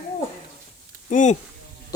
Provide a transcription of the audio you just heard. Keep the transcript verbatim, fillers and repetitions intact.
Uh.